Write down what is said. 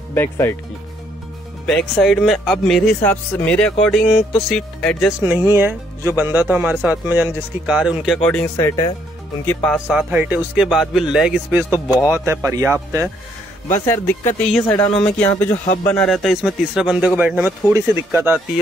Back side की। Back side में अब मेरे हिसाब से, मेरे अकॉर्डिंग तो सीट एडजस्ट नहीं है। जो बंदा था हमारे साथ में, यानी जिसकी कार है, उनके अकॉर्डिंग सेट है, उनके पास 7 हाइट है। उसके बाद भी लेग स्पेस तो बहुत है, पर्याप्त है। बस यार दिक्कत यही है सेडानों में कि यहाँ पे जो हब बना रहता है इसमें तीसरे बंदे को बैठने में थोड़ी सी दिक्कत आती है।